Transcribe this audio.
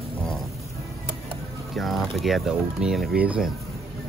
Oh, can't forget the oatmeal and raisin.